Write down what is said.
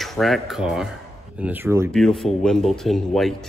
Track car in this really beautiful Wimbledon white.